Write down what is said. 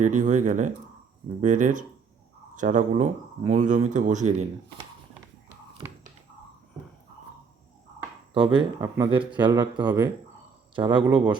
Ready হয়ে গেলে বেডের চারাগুলো মূল জমিতে বসিয়ে দিন। তবে আপনাদের খেয়াল রাখতে হবে, চারাগুলো।